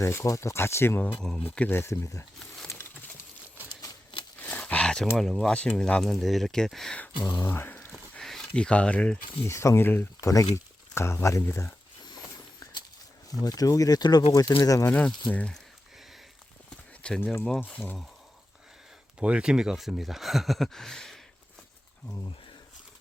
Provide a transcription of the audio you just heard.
했고 또 같이 뭐 먹기도 했습니다. 아, 정말 너무 아쉬움이 남는데 이렇게 이 가을을, 이 송이를 보내기가 말입니다. 뭐 쭉 이렇게 둘러보고 있습니다만은, 네, 전혀 뭐 보일 기미가 없습니다.